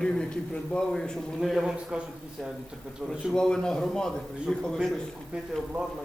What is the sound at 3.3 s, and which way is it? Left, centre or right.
A man's voice, centre.